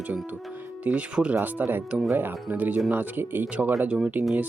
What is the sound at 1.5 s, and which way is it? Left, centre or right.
Speech, right.